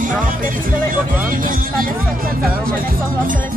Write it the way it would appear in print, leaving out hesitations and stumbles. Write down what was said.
Kteří byli uvězněni na 10 let za to, že nesouhlasili.